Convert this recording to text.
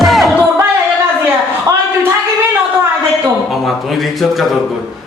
তোর ভাই আইয়ক আজিয়া। অয় তুই থাকিবি, নয়তো আঁই থাইক্কুম। ও মা, তুঁই রিক্সত কা দর গই?